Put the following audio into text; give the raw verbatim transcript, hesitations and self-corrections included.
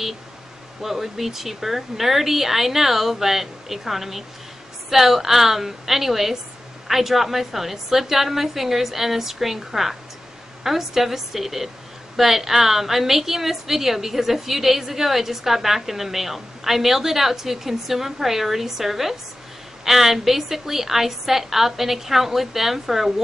What would be cheaper? Nerdy, I know, but economy. So, um, anyways, I dropped my phone. It slipped out of my fingers and the screen cracked. I was devastated. But um, I'm making this video because a few days ago I just got back in the mail. I mailed it out to Consumer Priority Service, and basically I set up an account with them for a